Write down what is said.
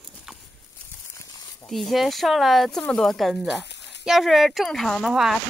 底下剩了这么多根子，要是正常的话，它。